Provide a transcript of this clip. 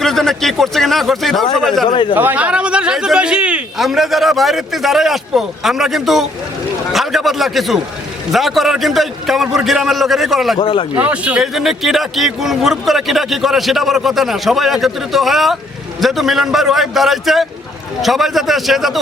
জন্য কি করছে কি না করছে এটাও সবাই জানে। আমরা যারা বাইরের থেকে যারাই আসবো, আমরা কিন্তু হালকা পাতলা কিছু যা করার কিন্তু এই কামালপুর গ্রামের লোকেরই করা লাগবে। এই জন্য কিটা কি কোন গ্রুপ করে কিটা কি করে সেটা বড় কথা না, সবাই একত্রিত হয়ে যেহেতু মিলন ভাইয়ের ওয়াইফ দাঁড়াইছে, সবাই যাতে সে যাতে।